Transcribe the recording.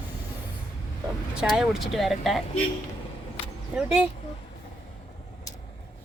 അപ്പം ചായ കുടിച്ചിട്ട് വരട്ടെ. എവിടെ?